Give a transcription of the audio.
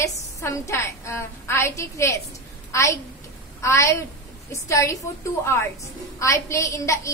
Sometime I take rest. I study for 2 hours. I play in the